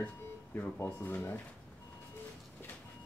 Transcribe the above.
Give a pulse of the neck.